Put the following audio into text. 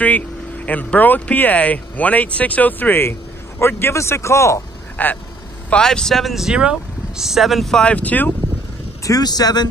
Street in Berwick, PA, 18603, or give us a call at 570-752-27.